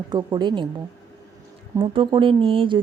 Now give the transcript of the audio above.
মুঠো করে নেব। মুঠো করে নিয়ে যদি